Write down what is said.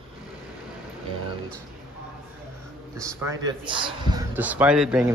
And despite it being